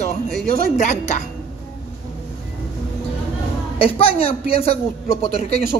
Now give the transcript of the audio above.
Yo soy blanca. España piensa que los puertorriqueños son